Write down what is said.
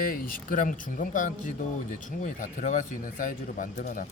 20g 중간까지도 이제 충분히 다 들어갈 수 있는 사이즈로 만들어 놨.